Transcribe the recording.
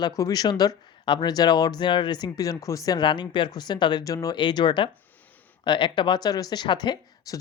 খুবই সুন্দর। আপনারা যারা original racing pigeon খুঁজছেন, রানিং পেয়ার খুঁজছেন, তাদের জন্য এই জোড়াটা। একটা বাচ্চা রয়েছে সাথে। সো।